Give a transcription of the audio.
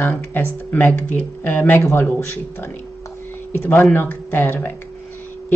Ezt megvalósítani. Itt vannak tervek.